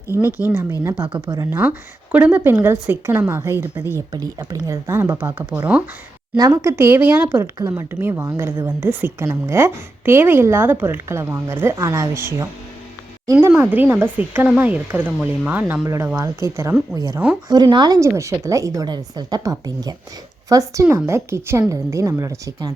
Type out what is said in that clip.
இன்றைக்கி நம்ம என்ன பார்க்க போகிறோன்னா, குடும்ப பெண்கள் சிக்கனமாக இருப்பது எப்படி அப்படிங்கிறது தான் நம்ம பார்க்க போகிறோம். நமக்கு தேவையான பொருட்களை மட்டுமே வாங்குறது சிக்கனம்ங்க. தேவையில்லாத பொருட்களை வாங்குறது அனாவசியம். இந்த மாதிரி நம்ம சிக்கனமாக இருக்கிறது மூலிமா நம்மளோட வாழ்க்கை தரம் உயரும். ஒரு 4-5 வருஷத்தில் இதோட ரிசல்ட்டை பார்ப்பீங்க. ஃபஸ்ட்டு நம்ம கிச்சன்லேருந்தே நம்மளோட சிக்கனத்தை.